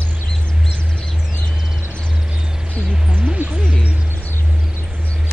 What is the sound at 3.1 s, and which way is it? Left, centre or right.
Music, right.